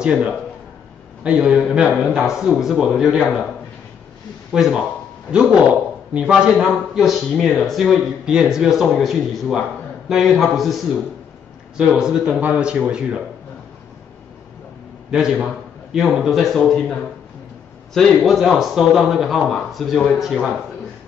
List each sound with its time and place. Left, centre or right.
0.0 s a man's voice: centre
4.5 s a man's voice: centre
15.1 s a man's voice: centre
16.5 s speech: centre
17.9 s speech: centre